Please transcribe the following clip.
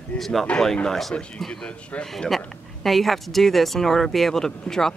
It's not playing nicely. Yep. Now you have to do this in order to be able to drop